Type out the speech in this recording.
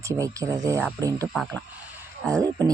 வைக்கிறது அப்படின்ட்டு பார்க்கலாம். அதாவது இப்போ.